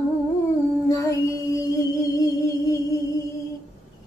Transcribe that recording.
Ngày.